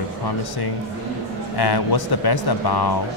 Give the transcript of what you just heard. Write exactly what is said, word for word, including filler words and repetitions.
Promising. And what's the best about